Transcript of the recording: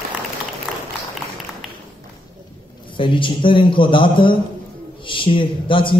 Felicitări încă o dată și dați-mi